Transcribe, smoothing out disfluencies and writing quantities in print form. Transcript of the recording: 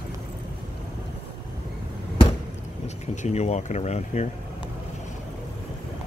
Let's continue walking around here.